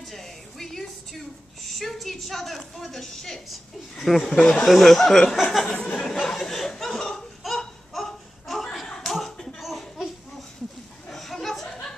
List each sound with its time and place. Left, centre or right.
0.0 s a woman's voice: centre
5.7 s speech: left
6.2 s laughter: centre
8.8 s slap: centre
9.6 s laughter: centre
11.1 s a sound: centre